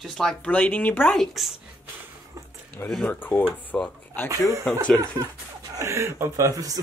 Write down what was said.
Just like bleeding your brakes. I didn't record, fuck. Actually? I'm joking. On purpose.